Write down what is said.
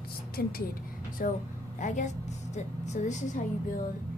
It's tinted. So I guess so. This is how you build.